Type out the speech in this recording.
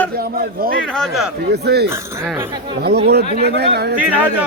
3000। ঠিক আছে, ভালো করে তুলে নেন। 3000।